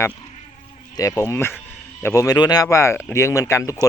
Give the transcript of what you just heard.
ครับ แต่ผมไม่รู้นะครับว่าเลี้ยงเหมือนกันทุกคน